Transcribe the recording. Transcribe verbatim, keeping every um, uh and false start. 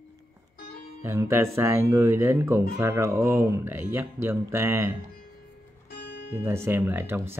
Đặng ta sai ngươi đến cùng Pharaoh để dắt dân ta. Chúng ta xem lại trong sách.